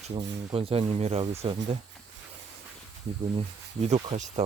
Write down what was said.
중 권사님이라고 있었는데 이분이 위독하시다.